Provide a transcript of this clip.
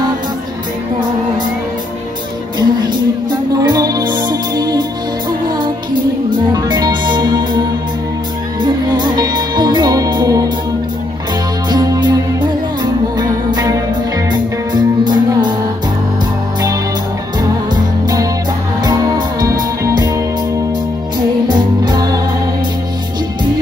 Makakita. Kahit anong sakit ang aking naranasan, wala, ayoko kanyang malaman. Mga araw na nagdaan, kailanman hindi.